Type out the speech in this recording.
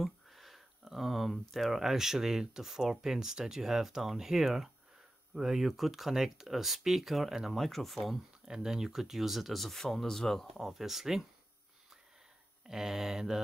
There are actually the 4 pins that you have down here, where you could connect a speaker and a microphone, and then you could use it as a phone as well, obviously. And